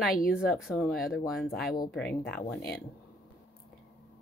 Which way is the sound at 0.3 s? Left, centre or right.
Centre.